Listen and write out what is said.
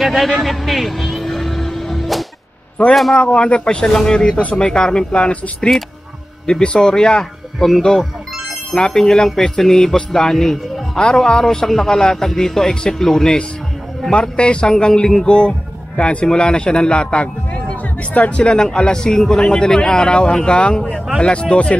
750. So yan mga kuwander, pasyal lang kayo rito sa may Carmen Planas Street, Divisoria, Tondo. Hanapin nyo lang pwesto ni Boss Danny. Araw-araw siyang nakalatag dito except Lunes. Martes hanggang Linggo, yan, simula na siya ng latag. Start sila ng alas 5 ng madaling araw hanggang alas 12.